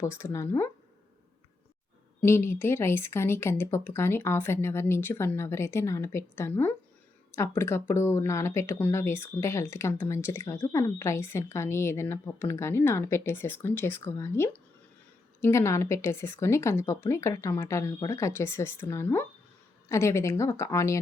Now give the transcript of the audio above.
పోస్తున్నాను. నేనైతే రైస్ కానీ కందిపప్పు కానీ half an hour నుంచి 1 అవర్ అయితే నానబెడతాను. అప్పటికప్పుడు నానబెట్టకుండా వేసుకుంటే హెల్త్కి అంత మంచిది కాదు. మనం రైస్ కానీ ఏదైనా పప్పును కానీ నానబెట్టేసేసుకొని చేసుకోవాలి. ఇంకా నానబెట్టేసేసుకొని కందిపప్పుని ఇక్కడ టమాటాలను కూడా కట్ చేసేస్తున్నాను. అదేవిధంగా ఒక ఆనియన్.